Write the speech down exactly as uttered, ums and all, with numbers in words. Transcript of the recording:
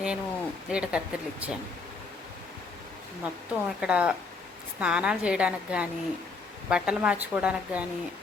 నేను ఏడు కత్తెరలు ఇచ్చాను. మొత్తం ఇక్కడ స్నానాలు చేయడానికి కానీ, బట్టలు మార్చుకోవడానికి కానీ.